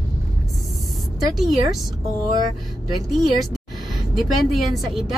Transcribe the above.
30 years or 20 years. Depende yan sa edad.